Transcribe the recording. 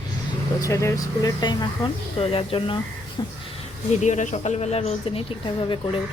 তো ছেলের স্কুলের টাইম এখন, তো যার জন্য ভিডিওটা সকালবেলা রোজ দিনই ঠিকঠাকভাবে করে।